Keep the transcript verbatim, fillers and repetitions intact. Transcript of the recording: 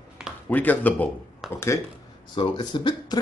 We get the bowl, okay? So it's a bit tricky.